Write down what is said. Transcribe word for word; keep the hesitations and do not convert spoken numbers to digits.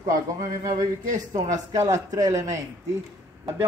Qua, come mi avevi chiesto, una scala a tre elementi. Abbiamo